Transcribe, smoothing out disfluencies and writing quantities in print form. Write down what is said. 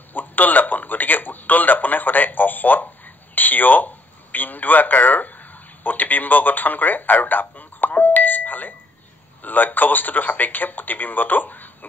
উত্তল দাপোন। গতিকে উত্তল দাপোনে সদায় অসৎ, থিয়, বিন্দু আকাৰৰ প্ৰতিবিম্ব গঠন কৰে আৰু দাপোনখনৰ পিছফালে লক্ষ্যবস্তুটোৰ সাপেক্ষে প্ৰতিবিম্বটো।